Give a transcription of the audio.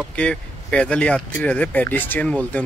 आपके पैदल यात्री रहते हैं, पेडिस्ट्रियन बोलते हैं।